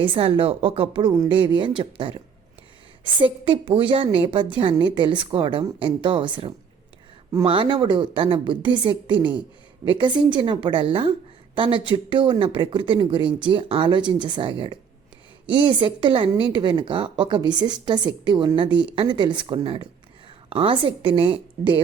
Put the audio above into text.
దేశాల్లో ఒకప్పుడు ఉండేవి అని చెప్తారు. శక్తి పూజా నేపథ్యాన్ని తెలుసుకోవడం ఎంతో అవసరం. మానవుడు తన బుద్ధిశక్తిని వికసించినప్పుడల్లా తన చుట్టూ ఉన్న ప్రకృతిని గురించి ఆలోచించసాగాడు. ఈ శక్తులన్నింటి వెనుక ఒక విశిష్ట శక్తి ఉన్నది అని తెలుసుకున్నాడు. ఆ శక్తినే దేవుడు.